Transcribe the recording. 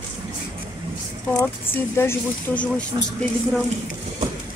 По акции даже вот тоже 85 грамм.